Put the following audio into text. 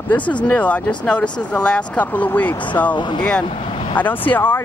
This is new. I just noticed this the last couple of weeks. So again, I don't see an